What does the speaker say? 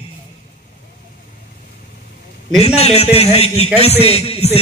निर्णय लेते हैं कि कैसे इसे।